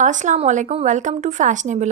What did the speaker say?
अस्सलाम वालेकुम, welcome to fashionable.